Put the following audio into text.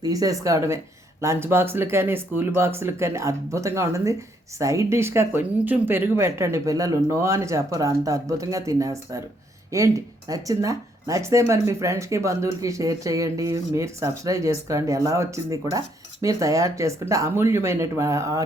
తీసేసుకోవడమే. Lunch బాక్సులు కానీ school బాక్సులు కానీ అద్భుతంగా ఉంటుంది. సైడ్ డిష్గా కొంచెం పెరుగు పెట్టండి, పిల్లలు నో అని చెప్పరు, అంత అద్భుతంగా తినేస్తారు. ఏంటి నచ్చిందా? నచ్చితే మరి మీ ఫ్రెండ్స్కి బంధువులకి షేర్ చేయండి, మీరు సబ్స్క్రైబ్ చేసుకోండి. ఎలా వచ్చింది కూడా మీరు తయారు చేసుకుంటే అమూల్యమైనటువంటి.